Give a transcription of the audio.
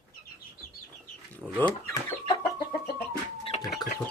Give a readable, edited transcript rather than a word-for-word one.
Oğlum. Gel kapat.